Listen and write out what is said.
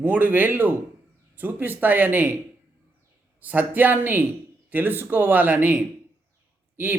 3 వేళ్ళు చూపిస్తాయనే సత్యాన్ని తెలుసుకోవాలని ఈ.